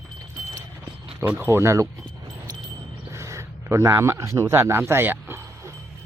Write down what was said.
โดนโคลนนะลูก โดนน้ำอ่ะ หนูสาดน้ำใส่อ่ะ